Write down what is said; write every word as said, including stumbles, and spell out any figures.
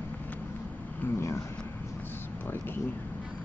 Yeah, spiky.